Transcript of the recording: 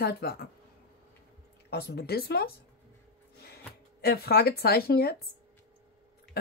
Halt wahr. Aus dem Buddhismus? Fragezeichen jetzt.